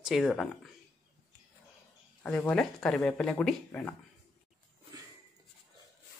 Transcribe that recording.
ചെയ്തു തുടങ്ങാം. അതേപോലെ കറിവേപ്പിലയും കൂടി വേണം.